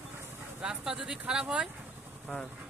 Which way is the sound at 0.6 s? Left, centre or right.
Centre.